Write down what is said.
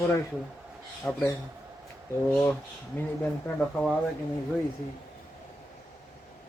ખવડાવીશું આપણે. તો મિનીબેન પેંડો ખાવા આવે કે નહીં જોઈ છે.